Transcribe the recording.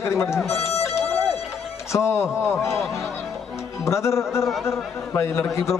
کری مڑ جی۔ سو برادر بھائی لڑکی۔